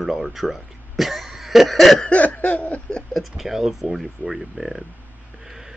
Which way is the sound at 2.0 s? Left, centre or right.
Left.